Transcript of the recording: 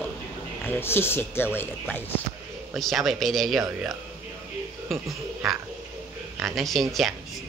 他说谢谢各位的观赏，我小北北的肉肉，好，好，那先这样子。